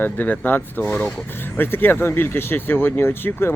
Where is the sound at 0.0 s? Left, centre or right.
Left.